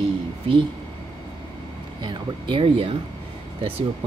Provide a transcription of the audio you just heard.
And our area, that's 0.